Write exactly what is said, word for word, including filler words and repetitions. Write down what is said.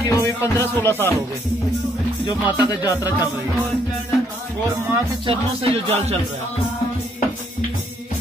वो भी पंद्रह सोलह साल हो गए जो माता का यात्रा चल रही है और माँ के चरणों से जो जल चल रहा है।